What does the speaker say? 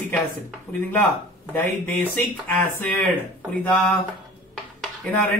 Acid. புரியுதுங்களா? Dibasic acid. புரியுதா? ஏன்னா